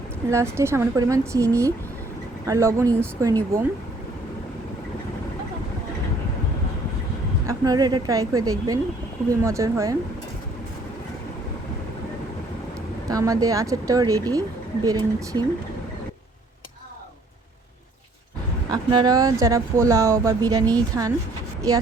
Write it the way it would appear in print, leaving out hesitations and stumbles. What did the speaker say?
লাস্টে সামান্য পরিমাণ চিনি আর লবণ ইউজ করে নিব। আপনারা এটা ট্রাই করে দেখবেন, খুবই মজার হয়। তো আমাদের আচারটাও রেডি, বেড়ে নিচ্ছি। আপনারা যারা পোলাও বা বিরিয়ানি খান, এই